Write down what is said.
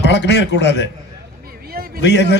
பழக்கமே இருக்கக்கூடாது.